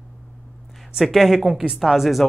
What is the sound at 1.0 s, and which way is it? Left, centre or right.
Speech, centre.